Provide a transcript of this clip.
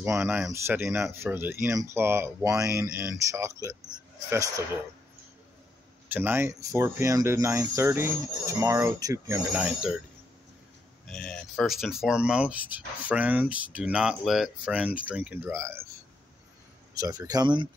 One, I am setting up for the Enumclaw Wine and Chocolate Festival. Tonight, 4 p.m. to 9:30. Tomorrow, 2 p.m. to 9:30. And first and foremost, friends, do not let friends drink and drive. So if you're coming,